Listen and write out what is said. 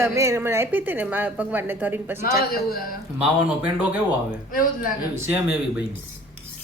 મેં મને આપી હતી ને ભગવાનને ધરીને પછી માવા જેવું લાગે. માવાનો પેંડો કેવો આવે? એવું જ લાગે. એવી સેમ એવી બની.